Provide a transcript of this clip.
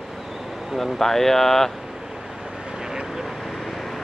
Nên tại.